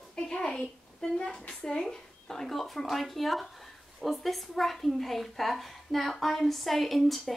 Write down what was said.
Okay, the next thing that I got from IKEA was this wrapping paper. Now I am so into